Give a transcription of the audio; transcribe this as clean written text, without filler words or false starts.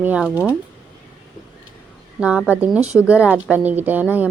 ஆகும். நான் பார்த்திங்கன்னா சுகர் ஆட் பண்ணிக்கிட்டேன். ஏன்னா என்